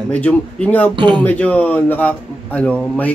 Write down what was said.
Medyo, yun nga po, medyo.